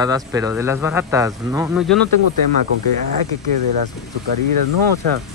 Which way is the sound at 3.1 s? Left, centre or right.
Right.